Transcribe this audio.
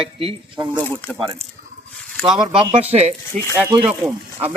একটি সংগ্রহ করতে পারেন। তো আমার বাম পাশে ঠিক একই রকম আমরা।